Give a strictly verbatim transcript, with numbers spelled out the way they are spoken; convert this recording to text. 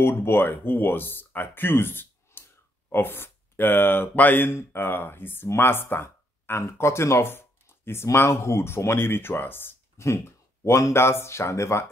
Old boy who was accused of uh, buying uh, his master and cutting off his manhood for money rituals. Wonders shall never.